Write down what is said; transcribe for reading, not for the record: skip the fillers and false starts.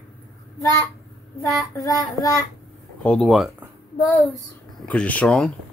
That. Hold what? Bows. Because you're strong?